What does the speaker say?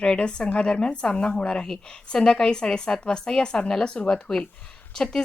Riders संघादरम्यान सामना होणार आहे. संध्याकाळी 7:30 वाजता या सामन्याला सुरुवात होईल. छत्तीस.